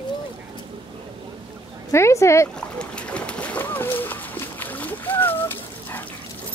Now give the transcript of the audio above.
Where is it?